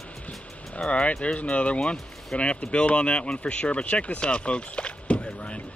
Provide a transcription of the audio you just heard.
All right, there's another one. Gonna have to build on that one for sure, but check this out, folks. Go ahead, Ryan.